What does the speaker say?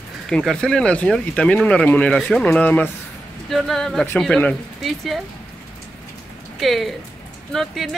Que encarcelen al señor y también una remuneración o nada más. Yo nada más la acción pido penal. Justicia, que no tiene.